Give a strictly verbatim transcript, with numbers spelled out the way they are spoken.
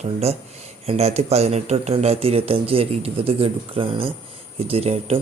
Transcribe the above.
രണ്ടായിരത്തി പതിനെട്ട് തൊട്ട് രണ്ടായിരത്തി ഇരുപത്തഞ്ച് വരെ ഇരുപത് ഗഡുക്കളാണ് ഇതുവരെയായിട്ടും.